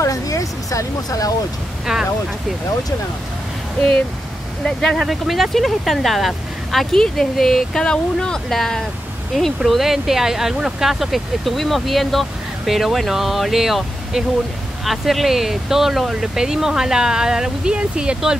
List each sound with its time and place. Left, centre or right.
0.0 s a sound: left
1.9 s speech: centre
4.6 s speech: centre
6.9 s speech: centre
9.6 s speech: centre